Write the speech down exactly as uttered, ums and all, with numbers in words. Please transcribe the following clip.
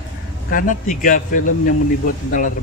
Karena tiga film yang dibuat tentang latar.